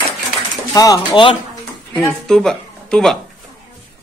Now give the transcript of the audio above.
हाँ और तूबा।